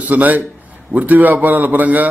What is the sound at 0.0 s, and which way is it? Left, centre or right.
A man's voice, right.